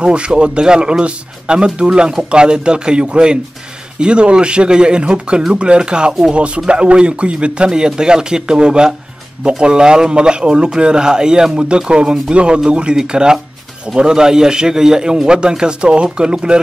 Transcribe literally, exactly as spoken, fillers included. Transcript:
Ruushka oo dagaal culus ama duulaan ku qaaday dalka Ukraine, iyadoo oo la sheegaya in hubka nukleerkaha uu hoosu dhac weyn ku yimid tan iyo dagaalkii qabooba. Boqolaal madax oo nukleer ah ayaa muddo kooban gudahood lagu ridi karaa. Khubarada ayaa sheegaya in waddan kasta oo hubka nukleer.